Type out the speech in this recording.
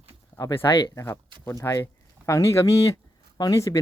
เอาไปใช้นะครับ คนไทย ฝั่งนี้ก็มี ฝั่งนี้สิเป็น